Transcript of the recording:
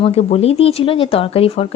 আমাকে বলেই দিয়েছিল যে তরকারি ফরকারি।